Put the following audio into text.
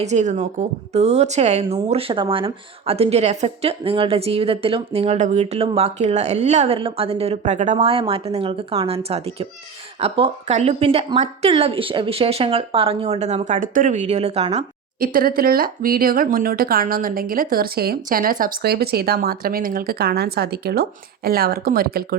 ചെയ്ത് നോക്കൂ. തീർച്ചയായും 100% അതിന്റെ ഒരു എഫക്റ്റ് നിങ്ങളുടെ ജീവിതത്തിലും നിങ്ങളുടെ വീട്ടിലും ബാക്കിയുള്ള എല്ലാവരിലും അതിന്റെ ഒരു പ്രകടമായ മാറ്റം നിങ്ങൾക്ക് കാണാൻ സാധിക്കും. അപ്പോൾ കല്ലുപ്പിന്റെ മറ്റുള്ള വിശേഷങ്ങൾ പറഞ്ഞുകൊണ്ട് നമുക്ക് അടുത്തൊരു വീഡിയോയിൽ കാണാം. ഇത്തരത്തിലുള്ള വീഡിയോകൾ മുന്നോട്ട് കാണണമെന്നുണ്ടെങ്കിൽ തീർച്ചയായും ചാനൽ സബ്സ്ക്രൈബ് ചെയ്താൽ മാത്രമേ നിങ്ങൾക്ക് കാണാൻ സാധിക്കുള്ളൂ. എല്ലാവർക്കും ഒരിക്കൽ കൂടി.